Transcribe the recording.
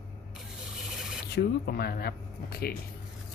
ชื่อประมาณนะครับ โอเค